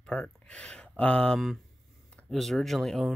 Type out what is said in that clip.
Part. It was originally owned